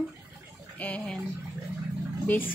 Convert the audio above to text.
And base.